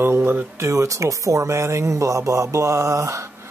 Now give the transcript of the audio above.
Let it do its little formatting, blah, blah, blah.